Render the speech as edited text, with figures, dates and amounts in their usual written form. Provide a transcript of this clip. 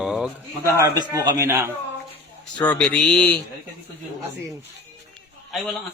Mag-harvest po kami ng strawberry. Asin. Ay, walang.